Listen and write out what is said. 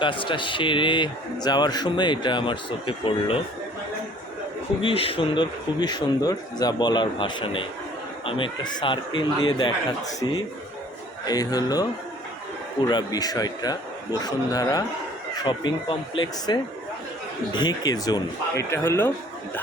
কাজটা সেরে যাওয়ার সময় এটা আমার চোখে পড়লো। খুবই সুন্দর, খুবই সুন্দর, যা বলার ভাষা নেই। আমি একটা সার্কেল দিয়ে দেখাচ্ছি, এই হলো পুরা বিষয়টা। বসুন্ধরা শপিং কমপ্লেক্সে ঢেকে জোন, এটা হলো।